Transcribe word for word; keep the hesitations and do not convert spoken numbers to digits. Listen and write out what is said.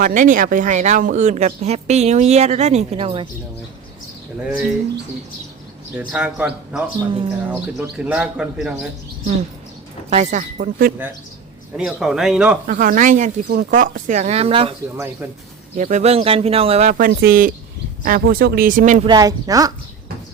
วัญได้นี่เอาไปให้เรามื้ออื่นกับ Happy New Year แล้วได้นี่พี่น้องเอ้ย พี่น้องเอ้ย ก็เลยสิ เดินทางก่อนเนาะบัดนี้ก็เอาขึ้นรถขึ้นล่างก่อนพี่น้องเอ้ย อืม ไปซะพ้นขึ้น และ อันนี้เอาเข้าในเนาะ เอาเข้าในยันกี่ฝุ่นเกาะเสืองามแล้ว เสือใหม่เพิ่น เดี๋ยวไปเบิ่งกันพี่น้องเอ้ยว่าเพิ่นสิ อ่าผู้โชคดีสิแม่นผู้ใดเนาะ